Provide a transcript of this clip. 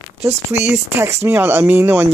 Just please text me on Amino and